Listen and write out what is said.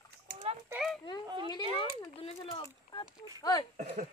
Ulam te. Si Milin, oh. Nandun na sa loob. Hoy!